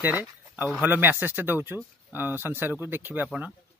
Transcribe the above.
ଆଉ ଭଲ ମେସେଜଟେ ଦଉଛୁ ସଂସାରକୁ, ଦେଖିବେ ଆପଣ।